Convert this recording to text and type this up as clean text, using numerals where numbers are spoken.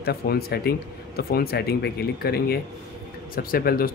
Phone setting, तो phone setting पे click करेंगे। सबसे पहले दोस्तों।